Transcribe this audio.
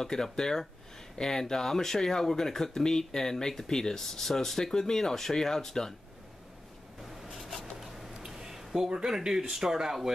Look it up there. And I'm going to show you how we're going to cook the meat and make the pitas. So stick with me and I'll show you how it's done. What we're going to do to start out with